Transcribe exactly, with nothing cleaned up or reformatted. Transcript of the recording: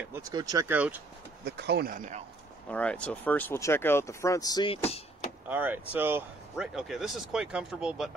Let's go check out the Kona now. All right, so first we'll check out the front seat. All right, so, right, okay, this is quite comfortable, but